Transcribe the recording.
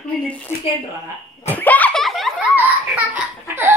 మీ lipstick ఏంట్రా?